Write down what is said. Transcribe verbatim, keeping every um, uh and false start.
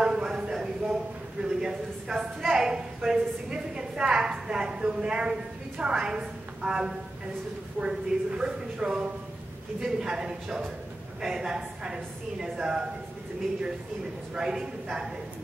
Ones that we won't really get to discuss today, but it's a significant fact that though married three times, um, and this was before the days of birth control, he didn't have any children. Okay, and that's kind of seen as a, it's, it's a major theme in his writing, the fact that he